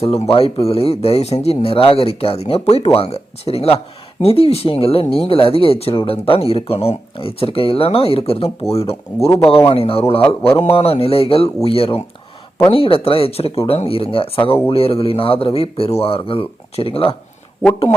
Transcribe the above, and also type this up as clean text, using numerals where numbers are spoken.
செல்லும் வாய்ப்புகளை தயவு செஞ்சு நிராகரிக்காதீங்க, போயிட்டு வாங்க. சரிங்களா? நிதி விஷயங்களில் நீங்கள் அதிக எச்சரிக்கையுடன் தான் இருக்கணும். எச்சரிக்கை இல்லைன்னா இருக்கிறதும் போயிடும். குரு பகவானின் அருளால் வருமான நிலைகள் உயரும். பணியிடத்தில் எச்சரிக்கையுடன் இருங்க. சக ஊழியர்களின் ஆதரவை பெறுவார்கள். சரிங்களா?